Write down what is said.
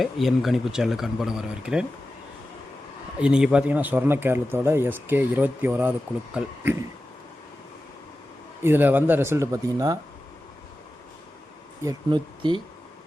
என் கணிப்பு சேனலுக்கு அன்போடு வரவேற்கிறேன். இன்றைக்கி பார்த்தீங்கன்னா சொர்ண கேரளத்தோட எஸ்கே 21வது குழுக்கள். இதில் வந்த ரிசல்ட் பார்த்தீங்கன்னா 800.